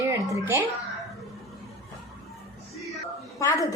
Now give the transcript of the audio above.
எடுத்திருக்கேன். பாத்திரத்தை.